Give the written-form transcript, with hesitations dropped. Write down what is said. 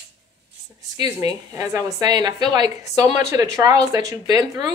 Excuse me. As I was saying, I feel like so much of the trials that you've been through.